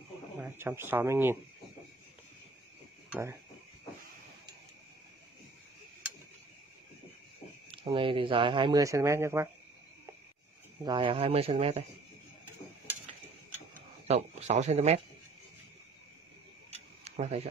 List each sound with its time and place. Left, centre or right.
0.4 s speech: centre
3.1 s a sound: centre
7.7 s speech: centre
10.8 s speech: centre
14.0 s speech: right
16.7 s tick-tock: right